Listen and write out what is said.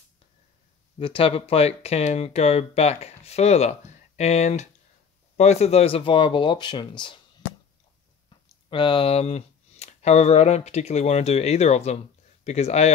the tappet plate can go back further, and both of those are viable options. However, I don't particularly want to do either of them because A,